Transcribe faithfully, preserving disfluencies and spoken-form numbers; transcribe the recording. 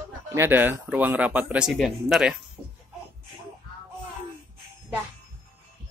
Ini ada ruang rapat presiden. Bentar ya. Dah.